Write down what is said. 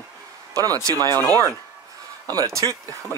But I'm gonna toot my own horn. I'm gonna toot.